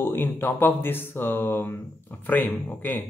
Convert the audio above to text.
In top of this frame, okay,